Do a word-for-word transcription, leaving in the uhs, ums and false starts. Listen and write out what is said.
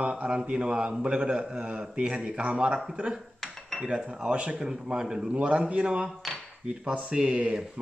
අරන් තියෙනවා උම්බලකඩ තේ හැඳි එකහමාරක් විතර. ඊට අවශ්‍ය කරන ප්‍රමාණයට ලුණු අරන් තියෙනවා. ඊට පස්සේ.